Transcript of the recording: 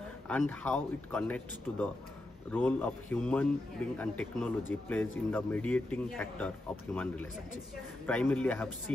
And how it connects to the role of human being and technology plays in the mediating factor of human relationship. Primarily, I have seen.